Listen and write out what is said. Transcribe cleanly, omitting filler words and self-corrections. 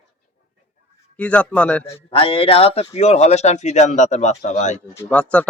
কি জাত মানের? ভাই এটা হচ্ছে পিওর হলস্টাইন ফ্রিজিয়ান দাঁতের বাচ্চা ভাই। বাচ্চাটা।